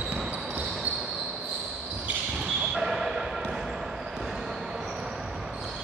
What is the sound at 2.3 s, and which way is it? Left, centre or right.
Basketball bounce, centre.